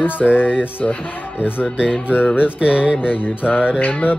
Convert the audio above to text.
You say it's a dangerous game and you tied in the.